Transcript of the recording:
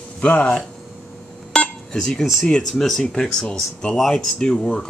But as you can see, it's missing pixels. The lights do work.